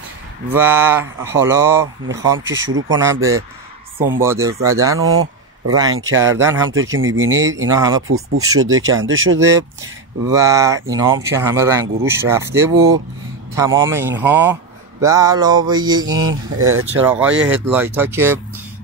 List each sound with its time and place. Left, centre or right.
0.5 s speech: centre
2.3 s speech: right
2.9 s speech: centre
5.0 s speech: right
5.7 s speech: centre
6.7 s speech: right
7.6 s speech: centre
8.1 s speech: right
10.3 s speech: centre